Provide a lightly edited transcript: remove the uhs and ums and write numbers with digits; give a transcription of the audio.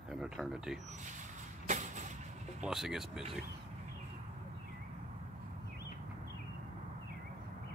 An eternity. Plus it gets busy.